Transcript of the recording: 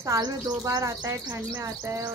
साल में 2 बार आता है, ठंड में आता है।